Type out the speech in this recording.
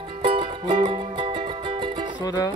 Půj, soda.